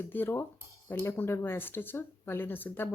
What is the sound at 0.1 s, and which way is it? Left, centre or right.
Speech, left.